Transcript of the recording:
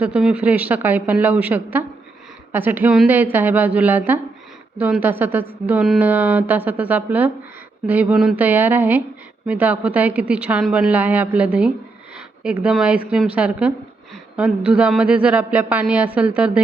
तर तुम्ही फ्रेश सकाळी पण लावू शकता. असं ठेवून द्यायचं आहे बाजूला. आता 2 तासातच आपलं दही बनून तयार आहे. मी दाखवत आहे किती छान बनलं आहे आपलं दही, एकदम आईस्क्रीमसारखं. दुधामध्ये जर आपल्या पाणी असेल तर दही.